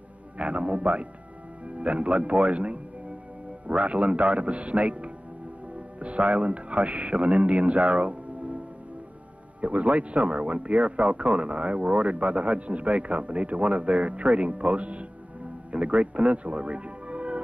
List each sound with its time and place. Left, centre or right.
0.4 s speech: right
9.6 s speech: right